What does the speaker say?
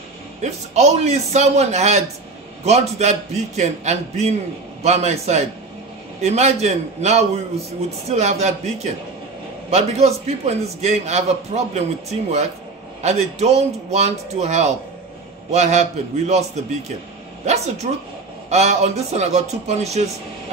If only someone had gone to that beacon and been by my side. Imagine now we would still have that beacon. But because people in this game have a problem with teamwork and they don't want to help, what happened? We lost the beacon. That's the truth. On this one, I got two punishes.